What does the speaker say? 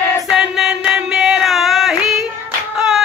सनन मेरा ही।